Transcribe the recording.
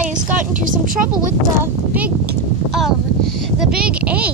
I just got into some trouble with the big A.